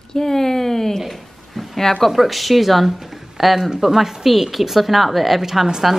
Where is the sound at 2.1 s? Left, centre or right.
Centre.